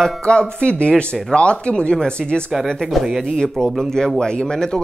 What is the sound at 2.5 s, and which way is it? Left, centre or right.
Speech, centre.